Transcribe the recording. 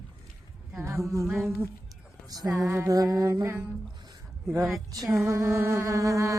Dhammaṃ saraṇaṃ gacchāmi.